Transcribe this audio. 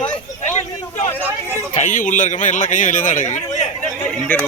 கை உள்ள இருக்கிற எல்லா கையும் வெளியே தான் கிடக்கு. எங்க?